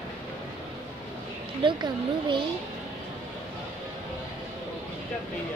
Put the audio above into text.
Look a movie.